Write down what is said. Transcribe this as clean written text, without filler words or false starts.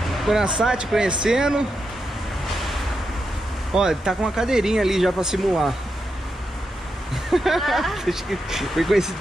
Coraçate conhecendo. Ó, tá com uma cadeirinha ali já pra simular. Foi conhecido.